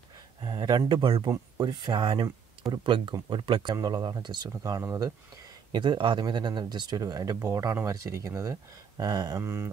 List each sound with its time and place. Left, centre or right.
0.4 s speech: right
1.6 s speech: right
3.7 s speech: right
4.8 s mantra: right
5.7 s speech: right
9.4 s mantra: right